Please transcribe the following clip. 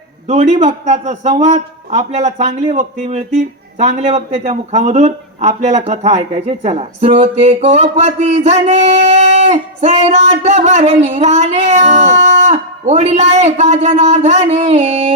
दोन्ही भक्ताचा संवाद आपल्याला चांगले वक्ते मिळतील. चांगले वक्त्याच्या मुखामधून आपल्याला कथा ऐकायची. चला. श्रोते कोपती झने सैराट भरली राणे, ओढीला एका जनार्दने.